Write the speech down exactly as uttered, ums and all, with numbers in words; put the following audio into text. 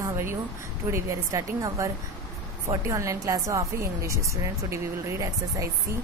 How are you? Today we are starting our forty online class of English. Student, today we will read exercise C.